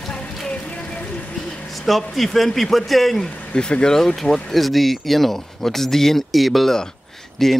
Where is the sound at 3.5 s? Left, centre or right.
Centre.